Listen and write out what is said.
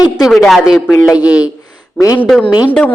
நினைத்து விடாதே பிள்ளையே. மீண்டும் மீண்டும்.